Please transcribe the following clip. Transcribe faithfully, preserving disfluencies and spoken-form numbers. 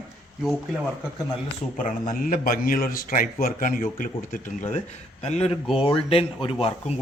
യോക്കിലെ വർക്കൊക്കെ നല്ല സൂപ്പറാണ്. നല്ല ഭംഗിയുള്ള ഒരു സ്ട്രൈപ്പ് വർക്കാണ് യോക്കിൽ കൊടുത്തിട്ടുള്ളത്. നല്ലൊരു ഗോൾഡൻ ഒരു വർക്കും.